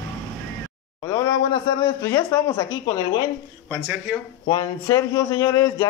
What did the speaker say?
Hola, hola, buenas tardes. Pues ya estamos aquí con el buen Juan Sergio. Juan Sergio, señores, ya.